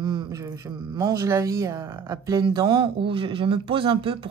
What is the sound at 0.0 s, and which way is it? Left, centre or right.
Speech, centre.